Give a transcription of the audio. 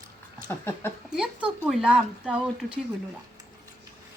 এ তো কইলাম, তাও একটু ঠিক হইল না।